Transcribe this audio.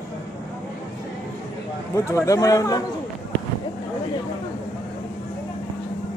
બહુ જોરદાર મળે.